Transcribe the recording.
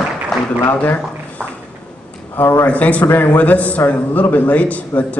A little bit loud there. All right, thanks for bearing with us. Starting a little bit late, but